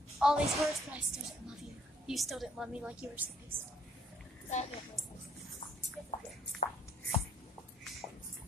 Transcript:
All these words, but I still didn't love you. You still didn't love me like you were supposed to. That.